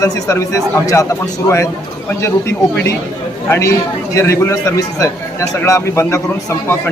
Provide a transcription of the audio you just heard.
Emergency services आमच्या आता पण सुरू आहेत, पण जे रुटीन OPD आणि जे रेग्युलर सर्व्हिसेस आहेत त्या सगळ्या आम्ही बंद करून संप.